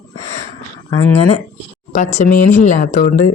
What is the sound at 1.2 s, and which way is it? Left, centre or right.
Speech, left.